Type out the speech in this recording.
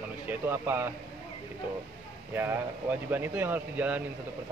Manusia itu apa gitu. Ya, kewajiban itu yang harus dijalanin satu persatu.